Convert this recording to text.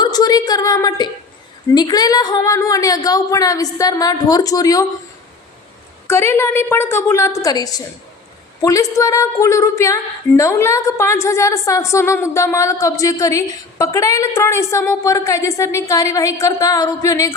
ચોરી કરવા માટે નીકળેલા હોવાનું અને અગાઉ પણ આ વિસ્તારમાં ઢોર ચોરીઓ કરેલાની પણ કબૂલાત કરી છે. પોલીસ દ્વારા કુલ રૂપિયા 9,05,700નો મુદ્દામાલ કબજે કરી પકડાયેલ ત્રણ ઇસમો પર કાયદેસરની કાર્યવાહી કરતા આરોપીઓને.